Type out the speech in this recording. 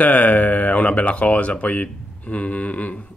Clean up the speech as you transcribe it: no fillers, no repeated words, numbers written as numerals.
È una bella cosa, poi.